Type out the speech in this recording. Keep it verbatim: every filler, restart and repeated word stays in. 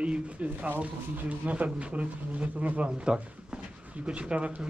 I, a obok idzie, no tak, korytarz był betonowany. Tak. Tylko ciekawe, jak ten